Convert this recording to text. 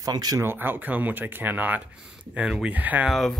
functional outcome, which I cannot. And we have